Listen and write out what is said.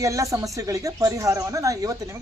ಎಲ್ಲ ಸಮಸ್ಯೆಗಳಿಗೆ ಪರಿಹಾರವನ್ನು ನಾನು ಇವತ್ತು ನಿಮಗೆ.